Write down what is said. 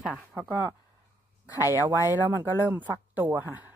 ค่ะเขาก็ ไข่เอาไว้แล้วมันก็เริ่มฟักตัวค่ะ